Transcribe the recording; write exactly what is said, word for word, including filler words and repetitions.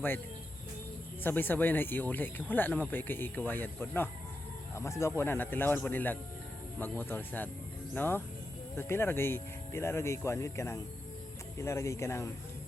Bayad. Sabay-sabay na iuli kay wala naman po ikay ikabayad pod, no. Ah, mas gwapo na natilawan po nila magmotor sad, no. So pila ra gay pila ra gay kuan gid kanang pila ra gay kanang.